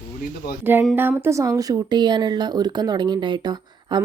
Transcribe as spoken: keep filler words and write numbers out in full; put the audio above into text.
രണ്ടാമത്തെ song shoot ചെയ്യാനുള്ള ഒരുക്കം തുടങ്ങിയിട്ടുണ്ടായിട്ടോ.